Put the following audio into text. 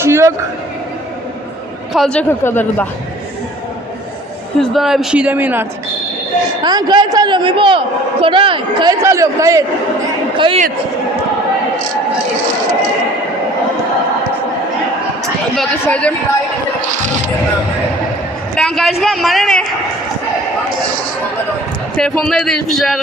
Şey yok. Kalacak o kadarı da. Siz bana bir şey demeyin artık. Ha, kayıt alıyorum İbo. Koray kayıt alıyorum kayıt. Kayıt. Ben de söyledim. Ben kaçmam, bana ne? Telefonları değişmişler.